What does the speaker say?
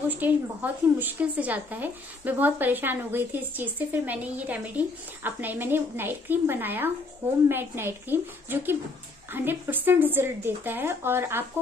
वो स्टेन बहुत ही मुश्किल से जाता है। मैं बहुत परेशान हो गई थी इस चीज़ से। फिर मैंने ये रेमेडी अपनाई, मैंने नाइट क्रीम बनाया, home made night cream, जो कि 100% रिजल्ट देता है और आपको।